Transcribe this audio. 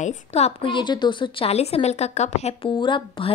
तो आपको ये जो 240 ml का कप है पूरा भर।